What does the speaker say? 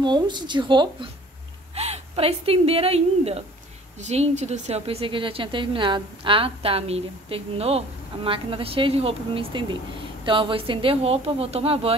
Monte de roupa pra estender ainda. Gente do céu, eu pensei que eu já tinha terminado. Ah, tá, Miriam. Terminou? A máquina tá cheia de roupa pra me estender. Então eu vou estender roupa, vou tomar banho.